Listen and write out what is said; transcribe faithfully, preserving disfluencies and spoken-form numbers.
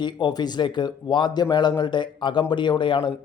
ഓഫീസിലേക്ക് വാദ്യമേളങ്ങളുടെ അകമ്പടിയോടെയാണ്.